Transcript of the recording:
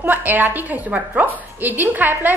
মই এৰাতি খাইছোঁ মাত্ৰ, এদিন খাই পেলাই।